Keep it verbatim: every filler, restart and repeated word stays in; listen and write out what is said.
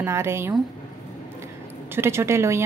बना रही हूँ। छोटे छोटे लोइयाँ।